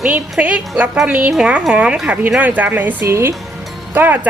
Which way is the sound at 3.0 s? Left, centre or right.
Right.